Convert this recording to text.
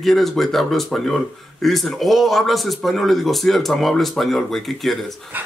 Quieres, güey? Te hablo español. Y dicen: "Oh, ¿hablas español?". Le digo: "Sí, el Samo habla español, güey, ¿qué quieres?".